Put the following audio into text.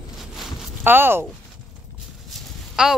Oh. Oh,